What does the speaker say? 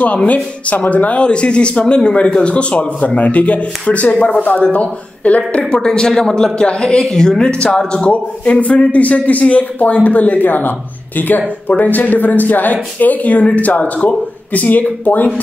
हमने समझना है और इसी चीज पे हमने न्यूमेरिकल्स को सॉल्व करना है, ठीक है। फिर से एक बार बता देता हूं, इलेक्ट्रिक पोटेंशियल का मतलब क्या है, एक यूनिट चार्ज को इंफिनिटी से किसी एक पॉइंट पे लेके आना, ठीक है। पोटेंशियल डिफरेंस क्या है, एक यूनिट चार्ज को किसी एक पॉइंट।